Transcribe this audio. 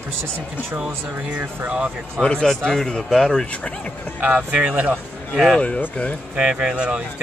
Persistent controls over here for all of your climate What does that stuff. do to the battery drain? Very little. Yeah. Really? Okay. Very, very little. You've